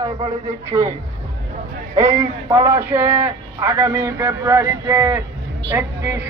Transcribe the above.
বলে দিচ্ছি, এই পলাশে আগামী ফেব্রুয়ারিতে একটি।